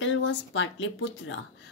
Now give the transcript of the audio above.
Was Pataliputra.